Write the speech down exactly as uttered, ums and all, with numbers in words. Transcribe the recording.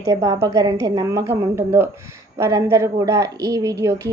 అయితే బాబా గారంటే నమ్మకం ఉంటుందో వారందరూ కూడా ఈ వీడియోకి.